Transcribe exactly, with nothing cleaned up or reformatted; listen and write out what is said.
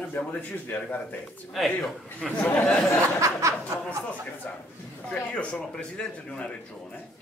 Abbiamo deciso di arrivare terzi, perché io sono, no, non sto scherzando, cioè io sono presidente di una regione.